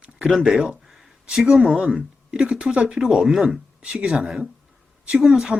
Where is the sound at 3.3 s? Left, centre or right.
Centre.